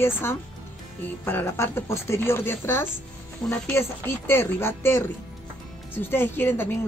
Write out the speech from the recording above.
Pieza, y para la parte posterior de atrás una pieza y terry, va terry. Si ustedes quieren también.